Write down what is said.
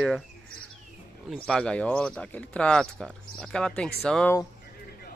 Limpar a gaiola, dar aquele trato, cara. Dar aquela atenção.